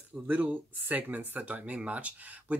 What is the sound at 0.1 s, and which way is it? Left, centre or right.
Speech, right.